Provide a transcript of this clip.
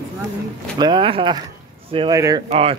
See you later. Oh,